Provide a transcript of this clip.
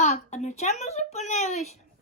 Так, а на чому зупинились?